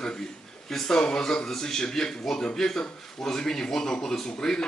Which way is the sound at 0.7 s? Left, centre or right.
Centre.